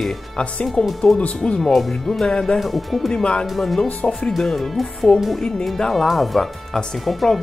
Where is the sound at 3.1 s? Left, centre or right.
Left.